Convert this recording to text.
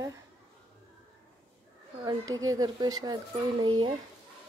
Aunty के घर पे शायद कोई नहीं है।